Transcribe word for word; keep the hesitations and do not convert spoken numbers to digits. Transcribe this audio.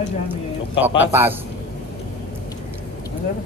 Octopus. Octopus.